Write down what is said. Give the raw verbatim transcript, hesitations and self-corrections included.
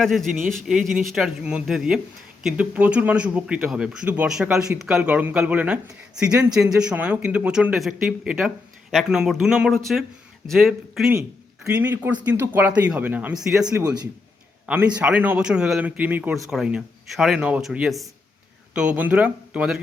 যে জিনিস, এই জিনিসটার মধ্যে দিয়ে কিন্তু প্রচুর মানুষ উপকৃত হবে। শুধু বর্ষাকাল, শীতকাল, গরমকাল বলে নয়, সিজন চেঞ্জের সময়ও কিন্তু প্রচণ্ড এফেক্টিভ এটা। এক নম্বর। দু নম্বর হচ্ছে যে কৃমি, কৃমির কোর্স কিন্তু করাতেই হবে না। আমি সিরিয়াসলি বলছি, আমি সাড়ে ন বছর হয়ে গেল আমি কৃমির কোর্স করাই না, সাড়ে ন বছর, ইয়েস। তো বন্ধুরা, তোমাদের।